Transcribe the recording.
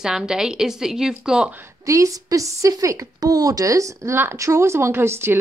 Exam day is that you've got these specific borders. Lateral is the one closest to your